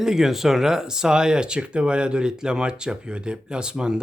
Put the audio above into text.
50 gün sonra sahaya çıktı. Valladolid'le maç yapıyor deplasmanda.